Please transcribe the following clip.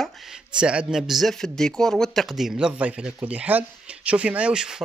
تساعدنا بزاف في الديكور والتقديم للضيف. على كل حال شوفي معايا واش.